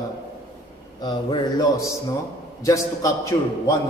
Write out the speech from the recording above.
were lost, no? Just to capture one.